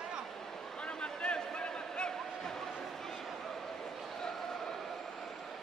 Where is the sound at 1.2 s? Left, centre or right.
Left.